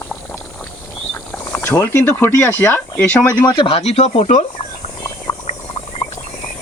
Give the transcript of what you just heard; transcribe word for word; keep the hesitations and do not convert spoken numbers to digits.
ঝোল কিন্তু ফুটিয়ে আসিয়া এই সময় দিব হচ্ছে ভাজি থোয়া পটল।